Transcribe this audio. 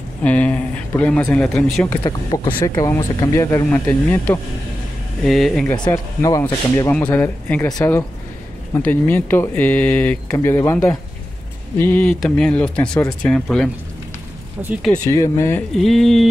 Problemas en la transmisión, que está un poco seca, vamos a cambiar, dar un mantenimiento, engrasar, no vamos a cambiar, vamos a dar engrasado, mantenimiento, cambio de banda, y también los tensores tienen problemas. Así que sígueme y